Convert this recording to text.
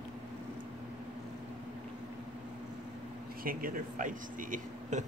You can't get her feisty.